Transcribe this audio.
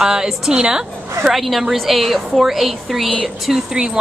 Is Tina. Her ID number is A483231.